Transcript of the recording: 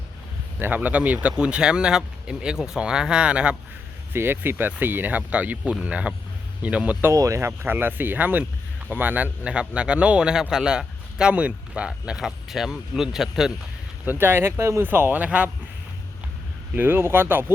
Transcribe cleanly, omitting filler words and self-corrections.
นะครับ แล้วก็มีตระกูลแชมป์นะครับ MX 6255นะครับ CX 484นะครับ เก่าญี่ปุ่นนะครับฮิโนโมโต้นะครับคันละ4 5 หมื่นประมาณนั้นนะครับนากาโน่นะครับคันละ90,000 บาทนะครับแชมป์รุ่น shuttle สนใจแทรกเตอร์มือสองนะครับ หรืออุปกรณ์ต่อพ่วง